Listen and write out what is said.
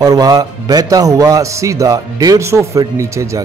और वह बहता हुआ सीधा 150 फीट नीचे जा।